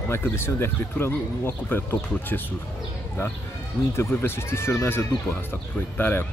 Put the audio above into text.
Numai că desenul de arhitectură nu acoperă tot procesul, da? Unii dintre voi vreți să știți ce urmează după asta, cu proiectarea,